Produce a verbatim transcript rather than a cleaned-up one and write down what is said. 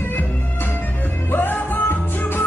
Well, don't you